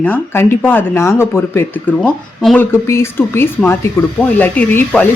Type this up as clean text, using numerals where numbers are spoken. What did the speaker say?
கண்டிப்பாக அது நாங்கள் பொறுப்பேற்றுக்குருவோம். உங்களுக்கு piece to piece மாற்றி கொடுப்போம். இல்லாட்டி ரீபாலிஷ்.